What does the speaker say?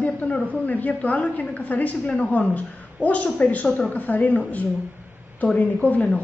Μπει από το ένα ουροφόρο, να βγει από το άλλο και να καθαρίσει βλεννογόνους. Όσο περισσότερο καθαρίζω το ρινικό βλεννογόνο,